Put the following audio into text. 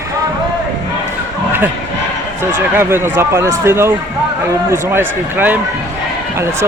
Co ciekawe, no za Palestyną, jakby muzułmańskim krajem, ale co